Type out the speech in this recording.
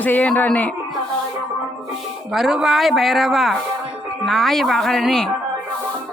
செய்கின்றனே. வருவாய் பைரவா நாய் வாகனனே.